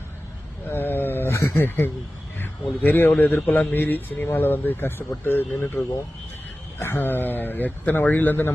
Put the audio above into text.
உங்களுக்கு பெரிய எவ்வளோ எதிர்ப்பெல்லாம் மீறி சினிமாவில் வந்து கஷ்டப்பட்டு நின்றுட்டு இருக்கோம். எத்தனை வழியிலேருந்து.